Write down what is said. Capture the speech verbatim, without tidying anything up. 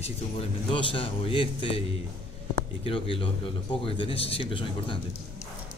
Hiciste un gol en Mendoza, hoy este, y, y creo que lo, lo, lo poco que tenés siempre son importantes.